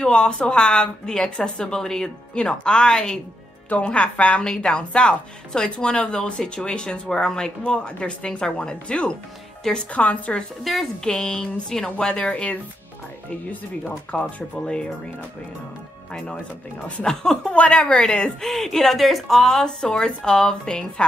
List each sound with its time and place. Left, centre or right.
0.0 s a woman's voice: centre
3.8 s a woman's voice: left
9.8 s a woman's voice: left
10.6 s speech: centre
11.1 s speech: centre
12.2 s a woman's voice: left
14.1 s a woman's voice: left
16.1 s a woman's voice: centre
17.5 s a woman's voice: left
18.4 s speech: centre